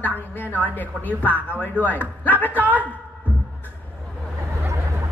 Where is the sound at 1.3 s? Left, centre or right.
Right.